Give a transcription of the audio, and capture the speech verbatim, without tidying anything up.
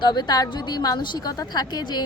তবে তার যদি মানসিকতা থাকে যে।